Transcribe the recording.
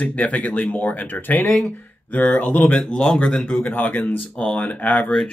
Significantly more entertaining. They're a little bit longer than Bugenhagen's on average.